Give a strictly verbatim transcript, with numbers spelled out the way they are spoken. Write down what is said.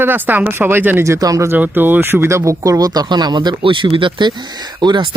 রাস্তা আমরা সবাই জানি, যেহেতু আমরা যেহেতু সুবিধা ভোগ করব, তখন আমাদের ওই সুবিধার্থে ওই রাস্তা।